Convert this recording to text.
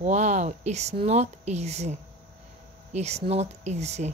Wow, it's not easy. It's not easy.